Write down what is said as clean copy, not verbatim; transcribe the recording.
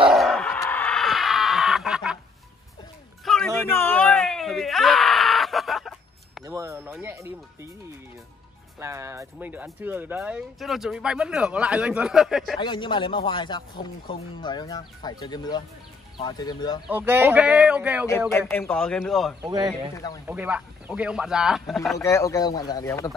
Không thể tin nổi. Hơi bị tiếc. Nếu mà nó nhẹ đi một tí thì là chúng mình được ăn trưa rồi đấy. Chứ nó chuẩn bị bay mất nửa còn lại rồi anh Tuấn ơi. Anh ơi, nhưng mà nếu mà hòa thì sao? Không không ấy đâu nhá, phải chơi game nữa. Hòa chơi game nữa. Ok. Ok. Em có game nữa rồi. Ok. Ok bạn. Ok ông bạn già. Ok ông bạn già thì em.